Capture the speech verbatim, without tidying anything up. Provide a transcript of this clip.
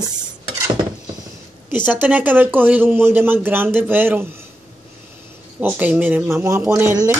Quizás tenía que haber cogido un molde más grande, pero... Ok, miren, vamos a ponerle.